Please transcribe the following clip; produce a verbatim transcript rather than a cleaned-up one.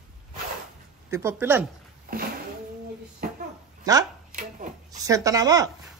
Tipo pilan? Na? Senta na ma.